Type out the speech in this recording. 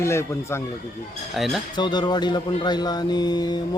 पण चांगल्यापैकी. आहे ना? चौधरवाडीला पण राहिला आणि.